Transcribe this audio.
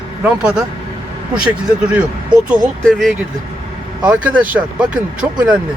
Rampada bu şekilde duruyor. Auto hold devreye girdi. Arkadaşlar bakın, çok önemli.